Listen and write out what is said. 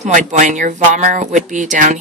Ethmoid bone, your vomer would be down